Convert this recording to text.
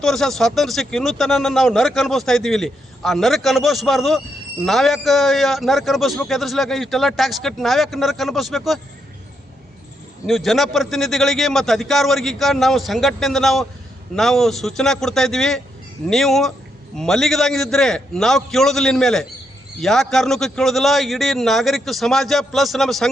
ವರ್ಷ ಸ್ವಾತಂತ್ರ್ಯ ಸಿಕ್ಕಿ ಇನ್ನೂ ತನಕ ನಾವು ನರಕ ಅನುಭವಿಸ್ತಾ ಇದ್ದೀವಿ ಇಲ್ಲಿ. ಆ ನರಕ ಅನುಭವಿಸ್ಬಾರ್ದು. ನಾವ್ಯಾಕೆ ನರಕ ಅನುಭವಿಸ್ಬೇಕು? ಎದುರಿಸ್ಲಾಕ ಇಷ್ಟೆಲ್ಲ ಟ್ಯಾಕ್ಸ್ ಕಟ್ಟಿ ನಾವ್ಯಾಕೆ ನರಕ ಅನುಭವಿಸ್ಬೇಕು? ನೀವು ಜನಪ್ರತಿನಿಧಿಗಳಿಗೆ ಮತ್ತು ಅಧಿಕಾರ ವರ್ಗಕ್ಕೆ ನಾವು ಸಂಘಟನೆಯಿಂದ ನಾವು ಸೂಚನಾ ಕೊಡ್ತಾ ಇದ್ದೀವಿ. ನೀವು ಮಲಗಿದಂಗಿದ್ರೆ ನಾವು ಕೇಳೋದಿಲ್ಲ ಇನ್ಮೇಲೆ. ಯಾವ ಕಾರಣಕ್ಕೂ ಕೇಳೋದಿಲ್ಲ. ಇಡೀ ನಾಗರಿಕ ಸಮಾಜ ಪ್ಲಸ್ ನಮ್ಮ ಸಂಘ.